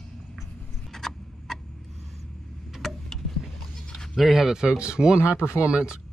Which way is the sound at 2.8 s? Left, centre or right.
Centre.